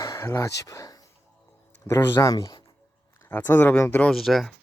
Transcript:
Lać drożdżami. A co zrobią drożdże?